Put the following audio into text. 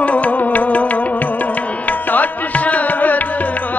सच शब्द।